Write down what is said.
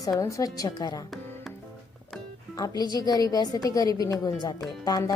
स्वच्छ करा. आपली जी गरिबी असते ती गरिबी निघून जाते. तांदळाची.